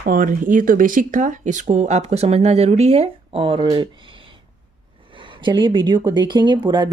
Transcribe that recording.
और ये तो बेसिक था, इसको आपको समझना ज़रूरी है। और चलिए वीडियो को देखेंगे पूरा।